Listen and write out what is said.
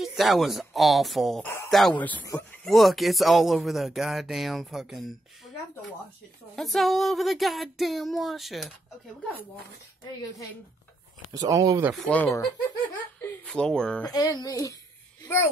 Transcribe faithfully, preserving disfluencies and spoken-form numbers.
That was awful. That was... Look, it's all over the goddamn fucking... We're gonna have to wash it. So it's all over the goddamn washer. Okay, we gotta wash. There you go, Tayden. It's all over the floor. Floor. And me. Bro.